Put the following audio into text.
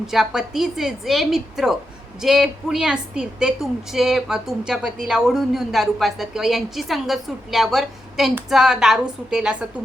तुमच्या पतीचे जे मित्र जे कुणी असतील ते तुमच्या पतीला ओढून नेऊन दारू पाजतात किंवा यांची संगत सुटल्यावर त्यांचा दारू सुटेल असं.